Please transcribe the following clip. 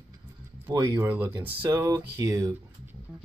Boy, you are looking so cute.